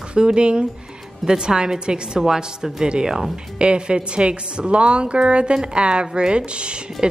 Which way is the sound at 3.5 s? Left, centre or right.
Right.